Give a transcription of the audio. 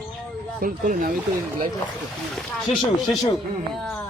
শিশু শিশু।